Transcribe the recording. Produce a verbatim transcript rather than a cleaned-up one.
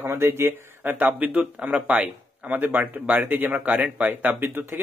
আমাদের যে তাপবিদ্যুৎ আমরা পাই, আমাদের বাড়িতে যে আমরা কারেন্ট পাই তাপবিদ্যুৎ থেকে।